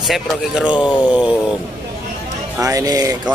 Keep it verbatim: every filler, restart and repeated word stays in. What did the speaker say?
Sep Rocky Gerung. Nah, ini kawan.